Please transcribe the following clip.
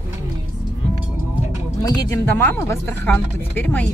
Мы едем до мамы в Астраханку. Теперь мои